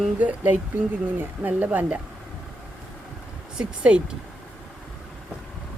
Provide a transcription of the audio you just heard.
Pink, light pink ഇങ്ങനെ നല്ല പാൻറ്റാണ്. 680.